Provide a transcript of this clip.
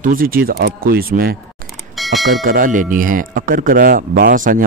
दूसरी चीज़ आपको इसमें अकरकरा लेनी है। अकरकरा बआसानी।